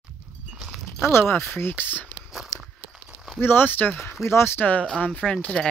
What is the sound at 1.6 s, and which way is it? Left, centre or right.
Speech, left.